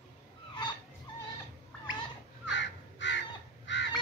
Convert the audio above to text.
(no speech)